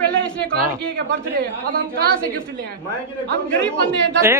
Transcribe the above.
पहले इसने कॉल की कि बर्थडे, अब हम कहाँ से गिफ्ट ले आए? हम गरीब बंदे हैं।